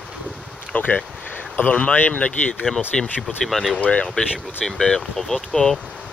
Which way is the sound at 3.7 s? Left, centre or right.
Left.